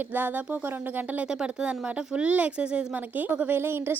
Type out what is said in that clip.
దాదాపు ఒక 2 గంటలు అయితే పడుతుంది అనమాట. ఫుల్ ఎక్సర్సైజ్ మనకి. ఒకవేళ ఇంట్రెస్ట్.